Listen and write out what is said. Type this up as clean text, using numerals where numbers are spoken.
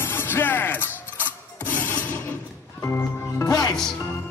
Jazz. Bryce.